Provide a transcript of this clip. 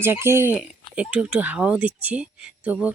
যাকে একটু একটু হাওয়াও দিচ্ছে, তবুও।